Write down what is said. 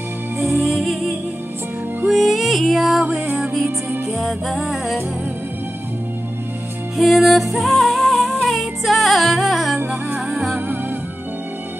This we all will be together in the fates alone.